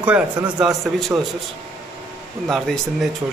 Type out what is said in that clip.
Koyarsanız daha stabil çalışır. Bunlar da işte network.